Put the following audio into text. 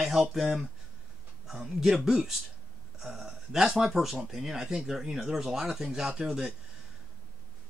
Help them get a boost. That's my personal opinion. I think there's a lot of things out there that